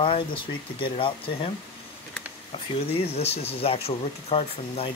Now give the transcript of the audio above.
This week to get it out to him. A few of these. This is his actual rookie card from